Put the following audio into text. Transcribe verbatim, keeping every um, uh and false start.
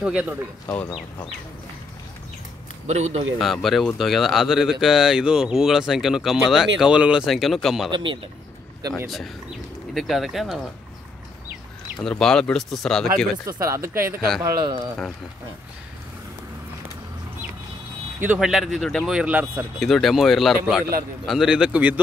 ಹೋಗ್ಯದ ನೋಡ್ರಿ. ಹೌದು ಹೌದು ಹೌದು, ಬರೀ ಉದ್ದ ಹೋಗ್ಯದ. ಹಾಂ, ಬರೀ ಉದ್ದ ಹೋಗ್ಯದ. ಆದ್ರೆ ಇದಕ್ಕೆ ಇದು ಹೂಗಳ ಸಂಖ್ಯೆನೂ ಕಮ್ಮದ, ಕವಲುಗಳ ಸಂಖ್ಯೆನೂ ಕಮ್ಮದ, ಕಮ್ಮಿ ಅದ ಕಮ್ಮಿ ಅದ. ಇದಕ್ಕೆ ಅದಕ್ಕೆ ನಾವು ಅಂದ್ರೆ ಭಾಳ ಬಿಡಿಸ್ತು ಸರ್. ಅದಕ್ಕೆ ಇದಕ್ಕೆ ಸರ್, ಅದಕ್ಕೆ ಇದಕ್ಕೆ ಭಾಳ. ಇದು ಹೊಳ್ಳಾರ್ದು, ಇದು ಡೆಮೋ ಇರ್ಲಾರ್ದು ಸರ್. ಇದು ಡೆಮೋ ಇರ್ಲಾರ ಪ್ಲಾಟ್. ಅಂದ್ರೆ ಇದಕ್ಕೆ ವಿದ್ಯುತ್.